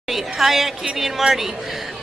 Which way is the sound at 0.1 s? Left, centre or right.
Centre.